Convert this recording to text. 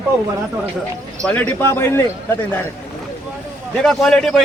उभा राहा थोडंसं. क्वालिटी पहा बैलले का डायरेक्ट देखा क्वालिटी.